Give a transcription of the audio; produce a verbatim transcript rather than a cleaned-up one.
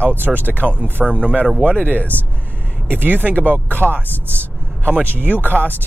Outsourced accountant firm, no matter what it is, if you think about costs, how much you cost